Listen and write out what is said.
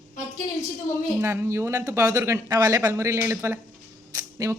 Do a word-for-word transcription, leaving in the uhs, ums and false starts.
ಅದಕ್ಕೆ ನಿಲ್ಸಿದ್ದು ಮಮ್ಮಿ. ನಾನು ಇವನಂತೂ ಬಹದ್ದೂರ್ ಗಂಡು. ನಾವು ಅಲ್ಲೇ ಬಲ್ಮುರಿಲಿ ಹೇಳಿದ್ವಲ್ಲ ನೀವು.